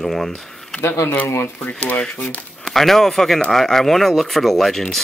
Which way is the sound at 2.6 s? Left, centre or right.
Centre.